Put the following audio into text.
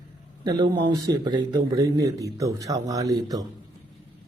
နှလုံးပေါင်း8ပရိတ်3ပရိတ်2တီ3 6 5 4 3။